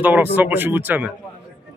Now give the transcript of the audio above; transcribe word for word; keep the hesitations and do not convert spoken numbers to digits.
دوره في السوق ونشوفوا الثمن.